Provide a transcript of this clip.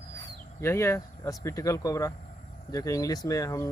यही है spectacled cobra, जो कि इंग्लिश में हम।